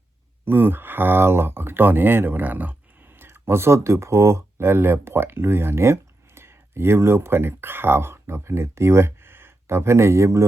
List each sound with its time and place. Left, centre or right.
0.4 s speech: right
3.2 s speech: right